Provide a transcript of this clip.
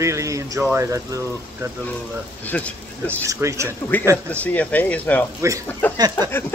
Really enjoy that little screeching. We got the CFAs now.